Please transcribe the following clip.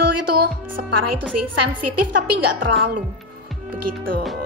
gitu. Separah itu sih, sensitif tapi nggak terlalu begitu.